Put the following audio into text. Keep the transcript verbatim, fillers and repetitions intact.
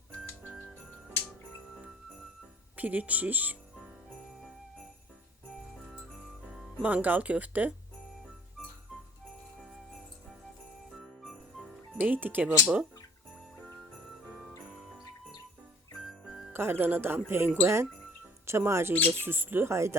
Piliç şiş, mangal köfte, beyti kebabı, kardan adam penguen, çam ağacıyla süslü haydar.